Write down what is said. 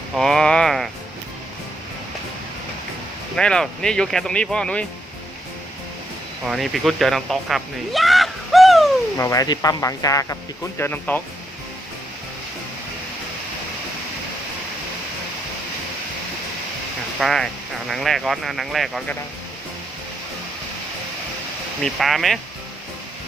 อ๋อ ไหนเรา นี่อยู่แค่ตรงนี้พ่อนุ้ย อ๋อ นี่พี่คุณเจอน้ำตกครับนี่ มาแวะที่ปั๊มบางจากครับพี่คุณเจอน้ำตก อ่ะไปหนังแรกก่อนหนังแรกก่อนก็ได้ มีปลาไหม